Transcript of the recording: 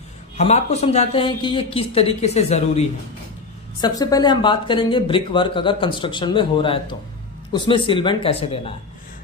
हम आपको समझाते हैं कि ये किस तरीके से ज़रूरी है। सबसे पहले हम बात करेंगे ब्रिक वर्क अगर कंस्ट्रक्शन में हो रहा है तो उसमें सील बैंड कैसे देना है।